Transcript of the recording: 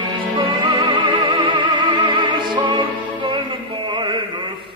Besser denn meine.